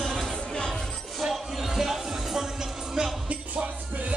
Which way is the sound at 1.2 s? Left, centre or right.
Centre.